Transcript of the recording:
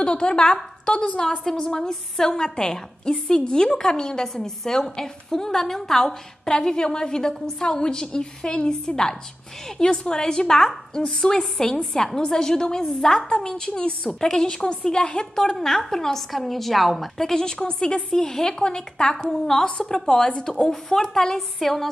Dr. Bach, todos nós temos uma missão na Terra e seguir no caminho dessa missão é fundamental para viver uma vida com saúde e felicidade. E os florais de Bach, em sua essência, nos ajudam exatamente nisso, para que a gente consiga retornar para o nosso caminho de alma, para que a gente consiga se reconectar com o nosso propósito ou fortalecer o nosso